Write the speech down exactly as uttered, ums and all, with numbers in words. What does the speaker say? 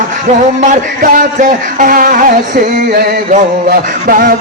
তোমার কাছে আসি গো বাবা।